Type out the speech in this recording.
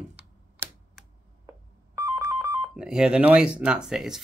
Hear the noise, and that's it. It's